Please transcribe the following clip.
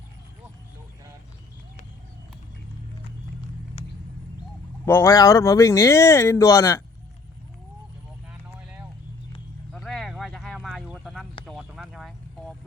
บอกให้เอารถมาวิ่งนี้ดินด่วนอ่ะ ตอนแรกว่าจะให้เอามาอยู่ตอนนั้นจอดตรงนั้นใช่ไหมพอ